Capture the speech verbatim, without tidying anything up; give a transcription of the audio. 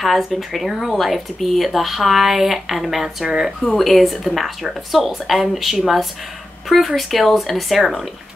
Has been training her whole life to be the high animancer who is the master of souls, and she must prove her skills in a ceremony.